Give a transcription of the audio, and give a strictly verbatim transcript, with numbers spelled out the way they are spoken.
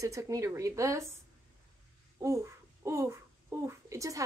It took me to read this. Ooh, ooh, ooh. It just had